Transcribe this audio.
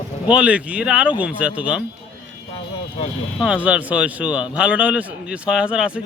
বলে কি, এটা আরো কমছে এত কম, 5600। ভালোটা হলে 6000 আছে।